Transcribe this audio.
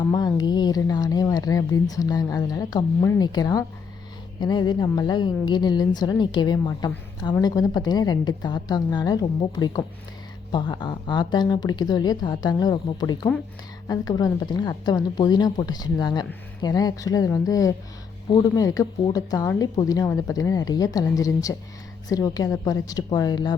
அம்மா அங்கேயே இரு, நானே வர்றேன் அப்படின்னு சொன்னாங்க. அதனால் கம்முன்னு நிற்கிறான். ஏன்னா இது நம்மளாம் இங்கேயே நில்லுன்னு சொன்னால் நிற்கவே மாட்டான். அவனுக்கு வந்து பார்த்திங்கன்னா ரெண்டு தாத்தாங்கனால ரொம்ப பிடிக்கும். ஆத்தாங்க பிடிக்குதோ இல்லையோ, தாத்தாங்களும் ரொம்ப பிடிக்கும். அதுக்கப்புறம் வந்து பார்த்திங்கன்னா அத்தை வந்து புதினா போட்டு வச்சுருந்தாங்க. ஏன்னா ஆக்சுவலி அது வந்து பூடுமே இருக்குது, பூடை தாண்டி புதினா வந்து பார்த்திங்கன்னா நிறைய தழைஞ்சிருந்துச்சி. சரி ஓகே, அதை பறிச்சுட்டு போயிடலாம்.